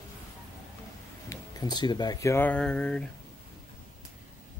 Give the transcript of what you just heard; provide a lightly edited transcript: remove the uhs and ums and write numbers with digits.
You can see the backyard.